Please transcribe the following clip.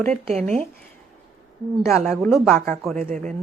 করে টেনে ডালাগুলো বাঁকা করে দেবেন।